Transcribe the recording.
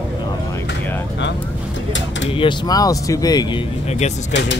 Oh my God. Huh? Your smile's too big. I guess it's because you're